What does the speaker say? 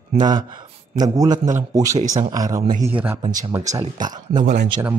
Na nagulat na lang po siya isang araw, nahihirapan siya magsalita. Nawalan siya ng